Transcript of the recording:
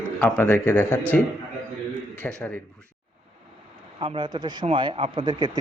আপনাদেরকে দেখাচ্ছি খেসারির ভুসি। আমরা এতটা সময় আপনাদেরকে।